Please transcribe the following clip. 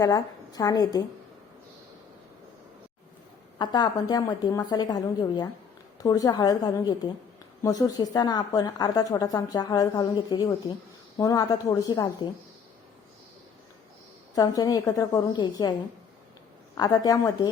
त्याला छान येते. आता आपण त्यामध्ये मसाले घालून घेऊया. थोडीशी हळद घालून घेते. मसूर शिजताना आपण अर्धा छोटा चमचा हळद घालून घेतलेली होती, म्हणून आता थोडीशी घालते. चमच्याने एकत्र करून घ्यायची आहे. आता त्यामध्ये.